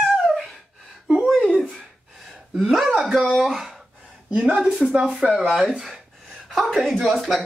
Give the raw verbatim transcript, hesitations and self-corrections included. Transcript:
Wait, Lola girl, you know this is not fair, right? How can you do us like